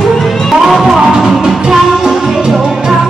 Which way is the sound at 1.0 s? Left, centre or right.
Right.